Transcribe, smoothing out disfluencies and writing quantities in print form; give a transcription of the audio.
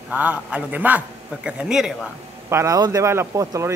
A los demás, pues que se mire, va. ¿Para dónde va el apóstol ahorita?